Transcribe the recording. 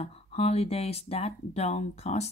Holidays that don't cost.